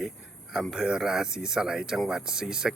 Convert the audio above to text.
อำเภอราศีสไลยจังหวัดศรีสะ